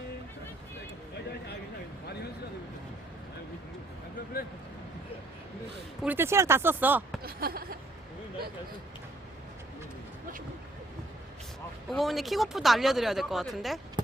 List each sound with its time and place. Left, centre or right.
6.0 s speech: centre
7.2 s a sound: right
11.9 s speech: centre